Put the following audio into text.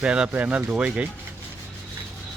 પહેલાં પેનલ ધોવાઈ ગઈ.